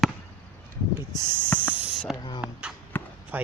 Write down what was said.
It's around 5.